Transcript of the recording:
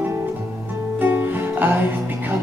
I've become.